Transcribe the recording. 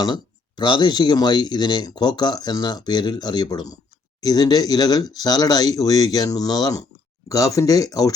പ്രാദേശികമായി ഇതിനെ ഖോക്ക എന്ന പേരിൽ അറിയപ്പെടുന്നു. ഇതിന്റെ ഇലകൾ സാലഡായി ഉപയോഗിക്കാവുന്നതാണ്. ഗാഫിന്റെ.